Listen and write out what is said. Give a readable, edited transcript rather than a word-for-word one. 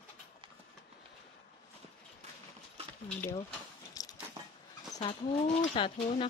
เดี๋ยว สาธุ สาธุนะ